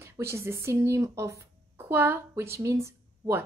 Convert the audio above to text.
Which is the synonym of quoi, which means what.